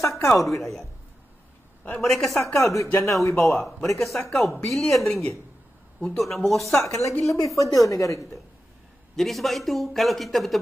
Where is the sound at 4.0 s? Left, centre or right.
Centre.